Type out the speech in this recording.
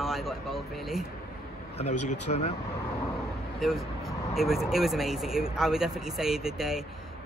I got involved, really. And there was a good turnout? It was amazing. I would definitely say the day.